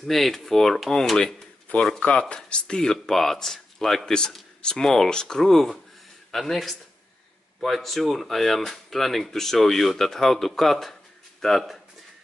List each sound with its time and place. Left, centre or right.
0.0 s speech: centre
1.2 s a sound: left
2.0 s speech: left; by 11.8 s centre